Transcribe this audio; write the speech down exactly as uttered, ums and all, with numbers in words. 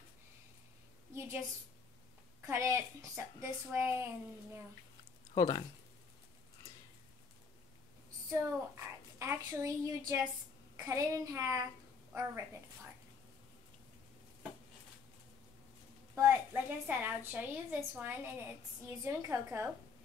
You just cut it this way and yeah. Hold on. So actually you just cut it in half or rip it apart. But like I said, I would show you this one, and it's Yuzu and Cocoa.